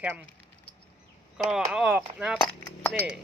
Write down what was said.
แคม ก็เอาออกนะครับ นี่